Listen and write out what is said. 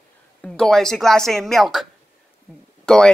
Go a glass of milk. Go.